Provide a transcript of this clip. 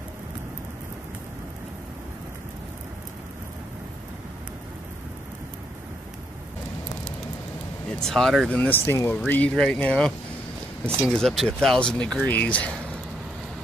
It's hotter than this thing will read right now. This thing is up to 1,000 degrees.